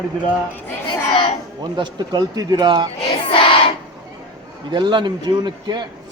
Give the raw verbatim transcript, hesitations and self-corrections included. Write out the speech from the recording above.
ಮಾಡಿದ್ದೀರಾ, ಒಂದಷ್ಟು ಕಲ್ತಿದ್ದೀರಾ. ಇದೆಲ್ಲ ನಿಮ್ಮ ಜೀವನಕ್ಕೆ.